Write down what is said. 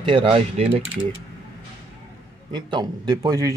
Laterais dele aqui. Então, depois de